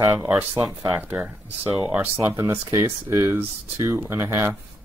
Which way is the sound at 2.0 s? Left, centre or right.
Right.